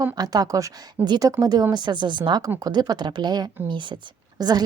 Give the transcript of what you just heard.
А також діток ми дивимося за знаком, куди потрапляє місяць. Взагалі,